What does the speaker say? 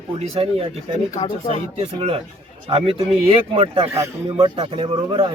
पोलिसांनी या ठिकाणी तुमचं साहित्य सगळं आम्ही, तुम्ही एक मत टाका, तुम्ही मत टाकल्याबरोबर.